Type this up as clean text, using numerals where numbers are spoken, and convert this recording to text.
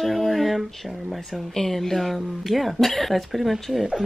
Shower him, shower myself, and yeah, that's pretty much it.